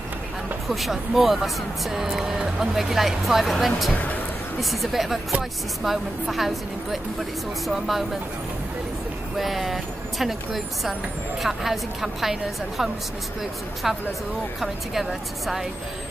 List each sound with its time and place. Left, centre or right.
0.7 s speech: centre
3.9 s speech: left
4.6 s speech: centre
9.4 s speech: centre